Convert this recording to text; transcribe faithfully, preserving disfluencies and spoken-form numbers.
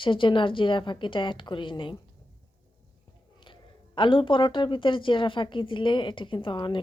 সেজন্য আর জিরা ফাঁকিটা অ্যাড করি নাই। আলুর পরোটার ভিতরে জিরা ফাঁকি দিলে এটা কিন্তু অনেক।